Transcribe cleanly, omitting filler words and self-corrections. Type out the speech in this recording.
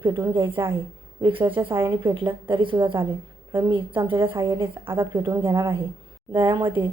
फेटून घ्यायचं आहे. मिक्सरच्या साहाय्याने फेटलं तरीसुद्धा चालेल, पण मी चमच्याच्या साहाय्यानेच आता फेटून घेणार आहे. दह्यामध्ये.